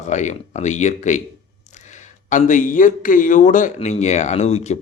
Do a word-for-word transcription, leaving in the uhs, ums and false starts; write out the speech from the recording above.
ஆகாயம், அந்த இயற்கை, அந்த இயற்கையோடு நீங்கள் அனுபவிக்க.